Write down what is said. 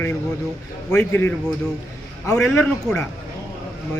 ಇರ್ಬೋದು, ವೈದ್ಯರಿರ್ಬೋದು, ಅವರೆಲ್ಲರನ್ನೂ ಕೂಡ.